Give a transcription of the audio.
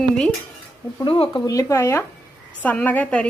ఇప్పుడు ఒక ఉల్లిపాయ సన్నగా తరిగి.